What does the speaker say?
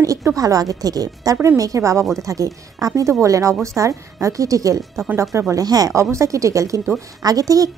একটু ভালো আগের থেকে। তারপরে মেঘের বাবা বলতে থাকে, আপনি তো বললেন অবস্থার ক্রিটিক্যাল। তখন ডক্টর বলে, হ্যাঁ অবস্থা ক্রিটিক্যাল, কিন্তু আগে থেকে।